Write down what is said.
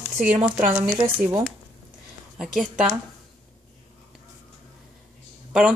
Seguir mostrando mi recibo. Aquí está. Para un